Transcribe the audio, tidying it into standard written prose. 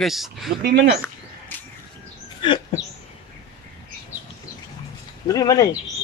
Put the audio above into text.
Guys. Lupi man na. Lupi man eh.